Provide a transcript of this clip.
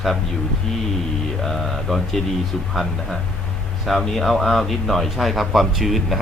ครับอยู่ที่ ดอนเจดีย์สุพรรณนะฮะ เช้านี้อ้าวๆนิดหน่อยใช่ครับความชื้นนะฮะ